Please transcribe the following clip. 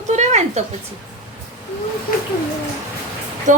તું રહેવાય ને તો પછી. તો.